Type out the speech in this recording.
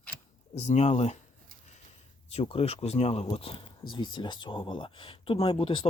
Зняли цю кришку, зняли от звідсіля, з цього вала. Тут має бути 100.